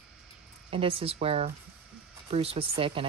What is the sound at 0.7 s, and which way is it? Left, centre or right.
Speech, centre.